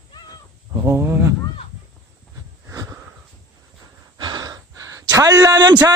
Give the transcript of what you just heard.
잘나면 잘.